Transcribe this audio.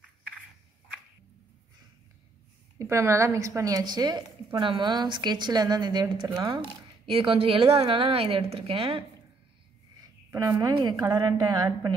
இப்போ நம்ம நல்லா மிக்ஸ் பண்ணியாச்சு. இப்போ நம்ம ஸ்கெட்சில் இருந்து அந்த இதை எடுத்துடலாம். இது கொஞ்சம் எழுதாதனால நான் இதை எடுத்திருக்கேன். இப்போ நம்ம இதை கலரண்ட்டை ஆட் பண்ணி.